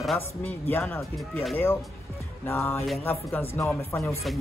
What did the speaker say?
Rasmi jana, lakini pia leo, na Young Africans nao wamefanya usajili.